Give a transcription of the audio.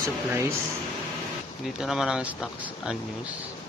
Supplies. Dito naman ang stocks and news.